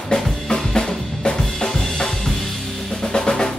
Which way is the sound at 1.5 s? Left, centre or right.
Centre.